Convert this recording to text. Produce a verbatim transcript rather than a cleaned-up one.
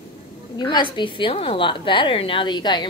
You must be feeling a lot better now that you got your